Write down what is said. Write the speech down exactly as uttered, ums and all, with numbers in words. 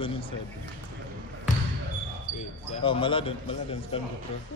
Inside. Wait, Oh, Maladen, Maladen's coming to throw.